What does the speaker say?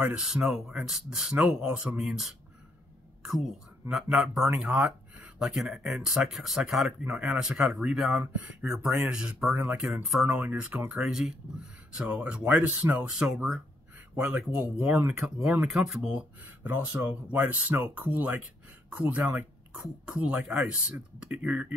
White as snow, and the snow also means cool, not burning hot, like in psychotic, you know, antipsychotic rebound. Your brain is just burning like an inferno and you're just going crazy. So as white as snow, sober, white like, well, warm and comfortable, but also white as snow, cool, like cool down, like cool like ice.